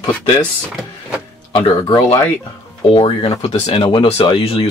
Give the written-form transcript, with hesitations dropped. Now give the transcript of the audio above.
Put this under a grow light, or you're gonna put this in a windowsill. I usually use